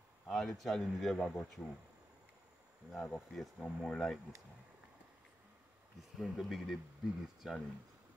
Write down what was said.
All the challenges you ever go through, you're not gonna face no more like this one. It's going to be the biggest challenge.